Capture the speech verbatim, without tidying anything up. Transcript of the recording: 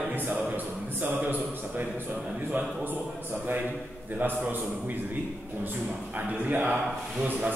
This other person. This other person supplied this one, and this one also supplied the last person who is the consumer. And here are those last.